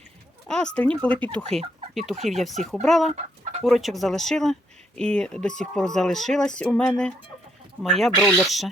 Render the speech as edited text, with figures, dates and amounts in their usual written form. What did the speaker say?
А остальні були петухи. Петухів я всіх убрала, курочок залишила, і до сих пор залишилась у мене моя бройлерша.